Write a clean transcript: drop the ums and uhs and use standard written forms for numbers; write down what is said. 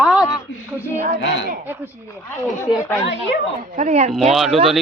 મોઢું તો.